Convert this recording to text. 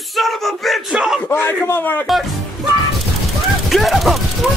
Son of a bitch! All right, come on, Mario. Get him!